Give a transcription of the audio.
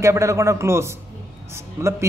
Capital account close, मतलब।